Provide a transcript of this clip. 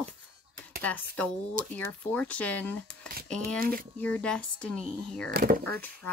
That stole your fortune and your destiny here, or